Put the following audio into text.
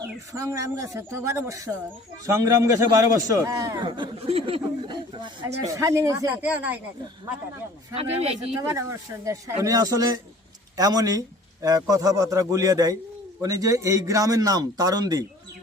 সংগ্রাম গেছে তো 12 বছর। সংগ্রাম গেছে 12 বছর। হ্যাঁ। স্বাধীন হয়েছে। সংগ্রাম গেছে তো 12 বছর দেশ স্বাধীন। উনি আসলে এমনই কথাবার্তা গুলিয়ে দেয়। উনি যে এই গ্রামের নাম তারন্দি।